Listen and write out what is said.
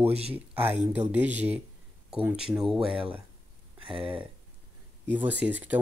Hoje ainda o DG, continuou ela. E vocês que estão